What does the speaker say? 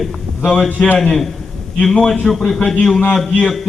Заводчане. И ночью приходил на объекты.